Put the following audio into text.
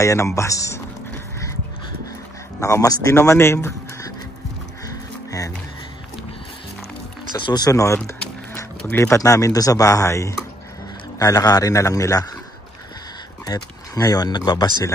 Ayan ang bus. Nakamas din naman eh. Ayan. Sa susunod, paglipat namin doon sa bahay, lalakarin na lang nila. At ngayon, nagbabas sila.